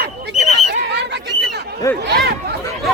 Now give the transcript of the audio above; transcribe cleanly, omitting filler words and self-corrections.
ಏಯ್.